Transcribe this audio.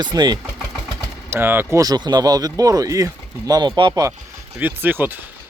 Захисний кожух на вал відбору і мама, папа від цих от.